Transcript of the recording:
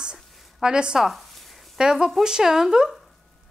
Olha só. Então, eu vou puxando.